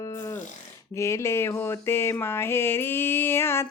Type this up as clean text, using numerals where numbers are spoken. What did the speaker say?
गेले होते माहेरी.